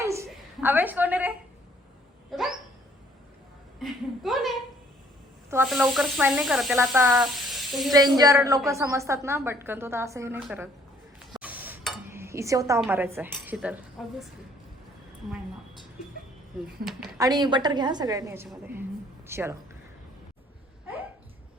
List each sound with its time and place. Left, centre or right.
0.0 s a sound: centre
2.3 s speech: centre
3.8 s speech: centre
6.9 s a woman's voice: centre
7.3 s speech: centre
7.9 s a woman's voice: centre
11.3 s stir: centre
12.1 s cutlery: centre
12.8 s a woman's voice: centre
17.2 s a woman's voice: centre